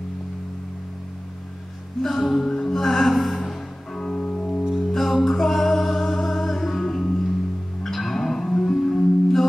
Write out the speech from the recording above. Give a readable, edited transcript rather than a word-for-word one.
No laugh, no cry. No.